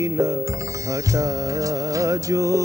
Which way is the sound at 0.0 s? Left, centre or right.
Right.